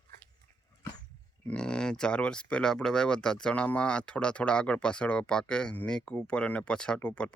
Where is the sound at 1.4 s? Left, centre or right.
Centre.